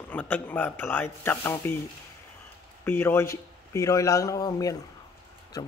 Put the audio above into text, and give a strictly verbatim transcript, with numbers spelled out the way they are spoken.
មួយទឹកបាទតម្លៃចាប់តាំងពីពីររយ ពីររយឡើងនោះមាន។